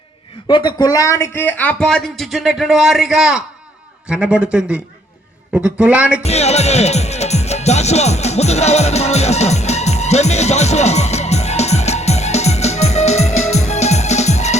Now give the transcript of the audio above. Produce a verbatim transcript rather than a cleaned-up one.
ఒక కులానికి ఆపాదించుచున్నటువంటి వారిగా కనబడుతుంది. ఒక కులానికి అలాగే జాషువా ముందుకు రావాలని మనం చేస్తున్నాం. జెన్నీ జాషువా.